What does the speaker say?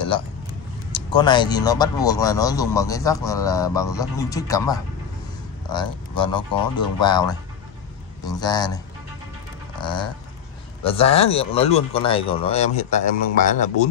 Lợi. Con này thì nó bắt buộc là nó dùng bằng cái jack là bằng jack Neutrik cắm vào. Đấy, và nó có đường vào này, đường ra này. Đấy. Và giá thì em cũng nói luôn, con này của nó em hiện tại em đang bán là 4.